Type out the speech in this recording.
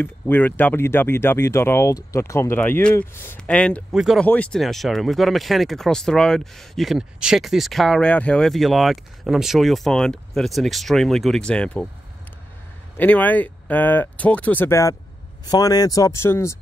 We're at www.old.com.au, and we've got a hoist in our showroom. We've got a mechanic across the road. You can check this car out however you like, and I'm sure you'll find that it's an extremely good example. Anyway, talk to us about finance options.